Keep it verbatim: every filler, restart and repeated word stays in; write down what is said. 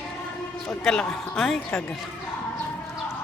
Pagkala, ay, kagal.